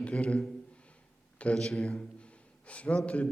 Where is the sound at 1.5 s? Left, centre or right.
Centre.